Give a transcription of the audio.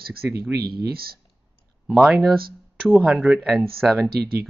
60 degrees minus 270 degrees.